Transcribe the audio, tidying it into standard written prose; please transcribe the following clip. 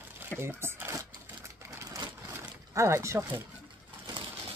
Oops. I like shopping.